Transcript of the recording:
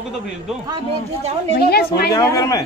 तो भेज दो। हाँ, भेज जाओ, भैया। छोड़ के आऊँ फिर मैं।